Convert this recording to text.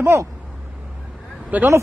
Irmão. Pegando.